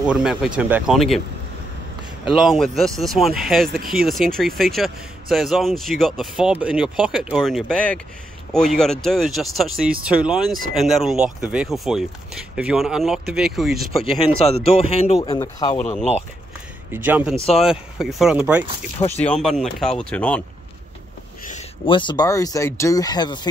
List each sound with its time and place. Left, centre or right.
0.0 s speech: centre
2.3 s speech: centre
14.4 s a man's voice: left
15.1 s speech: centre
16.9 s speech: centre
18.9 s a man's voice: left
19.2 s speech: centre
21.5 s speech: left